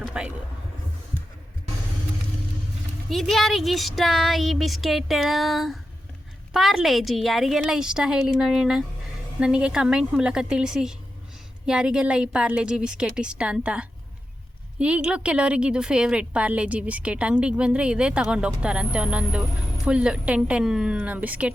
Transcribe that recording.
ರೂಪಾಯಿದು. ಇದು ಯಾರಿಗಿಷ್ಟ ಈ ಬಿಸ್ಕೆಟ್? ಪಾರ್ಲೇಜಿ ಯಾರಿಗೆಲ್ಲ ಇಷ್ಟ ಹೇಳಿ ನೋಡೋಣ. ನನಗೆ ಕಮೆಂಟ್ ಮೂಲಕ ತಿಳಿಸಿ ಯಾರಿಗೆಲ್ಲ ಈ ಪಾರ್ಲೇಜಿ ಬಿಸ್ಕೆಟ್ ಇಷ್ಟ ಅಂತ. ಈಗಲೂ ಕೆಲವರಿಗೆ ಇದು ಫೇವ್ರೇಟ್ ಪಾರ್ಲೇಜಿ ಬಿಸ್ಕೆಟ್. ಅಂಗಡಿಗೆ ಬಂದರೆ ಇದೇ ತಗೊಂಡು ಹೋಗ್ತಾರಂತೆ, ಒಂದೊಂದು ಫುಲ್ 10 10 ಬಿಸ್ಕೆಟ್.